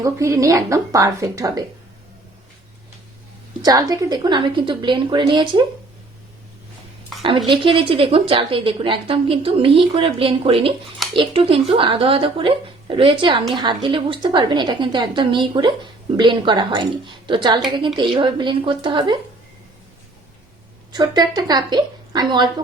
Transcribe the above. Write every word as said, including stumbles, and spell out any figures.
ফিরনি একদম পারফেক্ট হবে। চালটাকে দেখুন আমি কিন্তু ব্লেন্ড করে নিয়েছি। আমি দেখিয়ে দিচ্ছি, দেখুন চালটাই দেখুন একদম কিন্তু মিহি করে ব্লেন্ড করিনি, একটু কিন্তু আদো আদো করে রয়েছে। আপনি হাত দিলে বুঝতে পারবেন এটা কিন্তু একদম মিহি করে ব্লেন্ড করা হয়নি। তো চালটাকে কিন্তু এইভাবে ব্লেন্ড করতে হবে। ছোট্ট একটা কাপে আমি অল্প।